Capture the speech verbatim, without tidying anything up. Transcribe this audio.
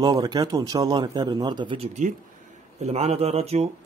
الله وبركاته. ان شاء الله هنتقابل النهارده في فيديو جديد. اللي معانا ده راديو.